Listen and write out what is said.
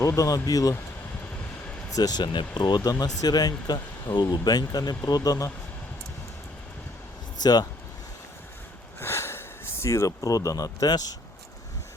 Продана біла. Це ще не продана сіренька, голубенька не продана. Ця сіра продана теж.